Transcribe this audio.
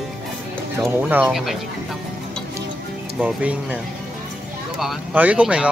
Đậu hũ non nè, bò viên nè. Cái khúc này ngon.